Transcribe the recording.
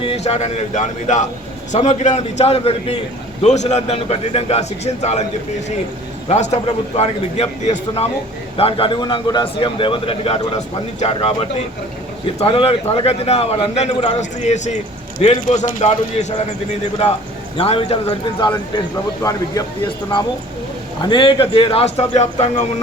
చేశారనే దాని మీద సమగ్ర విచారణ జరిపి దోషులందరినీ కఠినంగా శిక్షించాలని చెప్పేసి రాష్ట్ర ప్రభుత్వానికి విజ్ఞప్తి చేస్తున్నాము. దానికి అనుగుణంగా కూడా సీఎం రేవంత్ రెడ్డి గారు కూడా స్పందించారు. కాబట్టి ఈ త్వరగతిన వాళ్ళందరినీ కూడా అరెస్ట్ చేసి దేనికోసం దాడులు చేశారనే దీని మీద కూడా న్యాయ విచారణ జరిపించాలని చెప్పేసి ప్రభుత్వాన్ని విజ్ఞప్తి చేస్తున్నాము. అనేక రాష్ట్ర వ్యాప్తంగా ఉన్న